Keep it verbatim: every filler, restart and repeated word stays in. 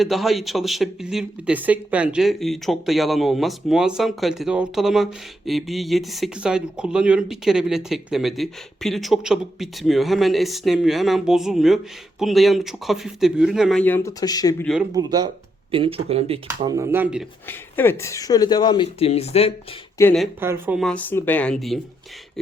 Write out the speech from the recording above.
Daha iyi çalışabilir desek bence çok da yalan olmaz. Muazzam kalitede, ortalama bir yedi sekiz aydır kullanıyorum. Bir kere bile teklemedi. Pili çok çabuk bitmiyor. Hemen esnemiyor. Hemen bozulmuyor. Bunu da yanımda, çok hafif de bir ürün. Hemen yanımda taşıyabiliyorum. Bu da benim çok önemli bir ekipmanlarımdan biri. Evet, şöyle devam ettiğimizde gene performansını beğendiğim,